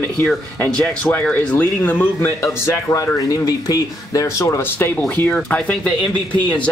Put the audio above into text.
Here, and Jack Swagger is leading the movement of Zack Ryder and MVP. They're sort of a stable here. I think that MVP and